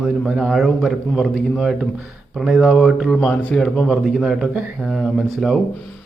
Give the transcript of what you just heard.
അതിന് ആഴവും പരപ്പും വർദ്ധിക്കുന്നതായിട്ടും പ്രണയിതാവുമായിട്ടുള്ള മാനസിക അടുപ്പം വർദ്ധിക്കുന്നതായിട്ടൊക്കെ മനസ്സിലാവും.